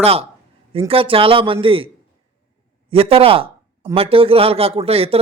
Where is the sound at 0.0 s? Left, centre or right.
Right.